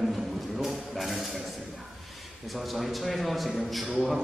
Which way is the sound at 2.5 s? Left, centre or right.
Centre.